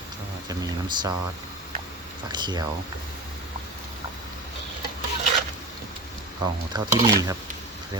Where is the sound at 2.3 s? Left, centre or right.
Centre.